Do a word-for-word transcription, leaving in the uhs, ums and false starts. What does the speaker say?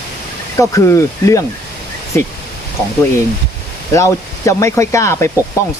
ก็คือเรื่อง สิทธิ์ของตัวเอง เราจะไม่ค่อยกล้าไปปกป้อง